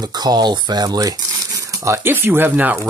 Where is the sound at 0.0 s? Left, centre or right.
Right.